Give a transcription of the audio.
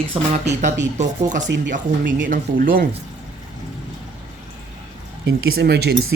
Sa mga tita, tito ko kasi hindi ako humingi ng tulong. In case emergency.